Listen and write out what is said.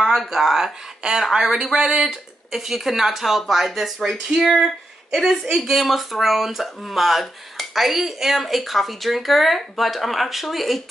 And I already read it. If you cannot tell by this right here, it is a Game of Thrones mug. I am a coffee drinker, but I'm actually a